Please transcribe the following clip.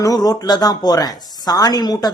ரோட்ல தான் போறேன், சாணி மூட்டை.